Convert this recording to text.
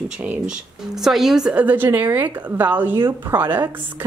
Change. So I use the generic value products.